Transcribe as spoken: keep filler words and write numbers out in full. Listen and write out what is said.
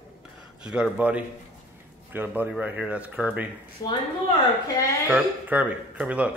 She's got her buddy. Got a buddy right here. That's Kirby. One more, okay? Kir- Kirby. Kirby, look.